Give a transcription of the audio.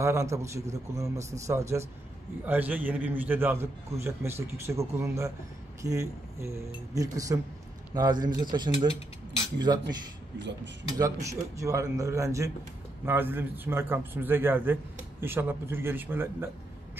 Rentable şekilde kullanılmasını sağlayacağız. Ayrıca yeni bir müjde de aldık. Kuyucak Meslek Yüksekokulu'ndaki bir kısım Nazilli'mize taşındı. 160 civarında öğrenci Nazilli Sümer Kampüsümüze geldi. İnşallah bu tür gelişmeler.